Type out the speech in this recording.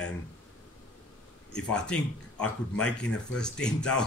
And if I think I could make in the first 10,000.